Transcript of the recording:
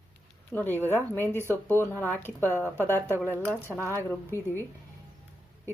ನೋಡಿ, ಇವಾಗ ಮೆಹಂದಿ ಸೊಪ್ಪು, ನಾನು ಹಾಕಿದ ಪದಾರ್ಥಗಳೆಲ್ಲ ಚೆನ್ನಾಗಿ ರುಬ್ಬಿದ್ದೀವಿ.